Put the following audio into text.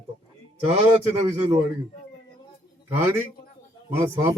చాలా చిన్న విషయం నువ్వు అడిగింది. కానీ మన.